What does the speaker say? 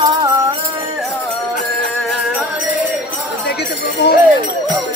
Hare.